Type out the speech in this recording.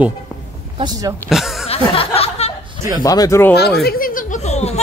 가시죠. 마음에 들어. 생생정보통.